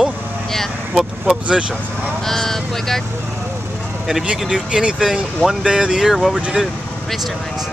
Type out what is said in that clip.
Yeah. What position? Point guard. And if you can do anything one day of the year, what would you do? Race dirt bikes.